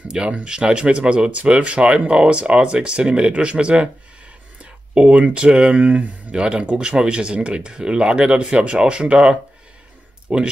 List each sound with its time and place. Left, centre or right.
0.4 s speech: centre
4.9 s speech: right